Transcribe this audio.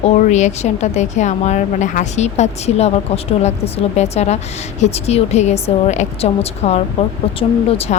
ওর রিয়াকশানটা দেখে আমার মানে হাসিই পাচ্ছিল, আবার কষ্টও লাগতেছিল। বেচারা হেঁচকি উঠে গেছে ওর এক চামচ খাওয়ার পর, প্রচণ্ড ঝাল।